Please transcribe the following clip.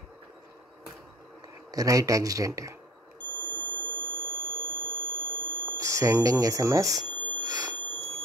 Write accident. Sending SMS.